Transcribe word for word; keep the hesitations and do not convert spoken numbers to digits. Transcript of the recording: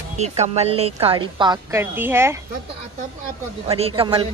ये कमल ने गाड़ी पार्क कर दी है और ये कमल।